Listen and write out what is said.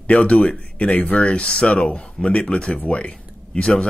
They'll do it in a very subtle, manipulative way. You see what I'm